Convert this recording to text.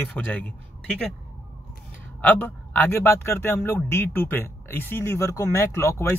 हो जाएगी, ठीक है। अब आगे बात करते हैं हम लोग D2 पे। इसी लीवर को मैं क्लॉकवाइज